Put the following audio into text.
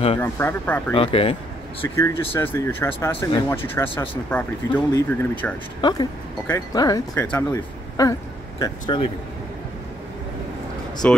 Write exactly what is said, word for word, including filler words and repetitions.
You're on private property. Okay. Security just says that you're trespassing. They want you trespassing the property. If you don't leave, you're going to be charged. Okay. Okay? All right. Okay, time to leave. All right. Okay, start leaving. So.